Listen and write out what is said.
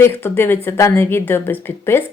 Тих, хто дивиться дане відео без підписки,